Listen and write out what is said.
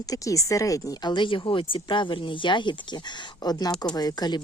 Такий середній, але його ці правильні ягідки однакової калібру.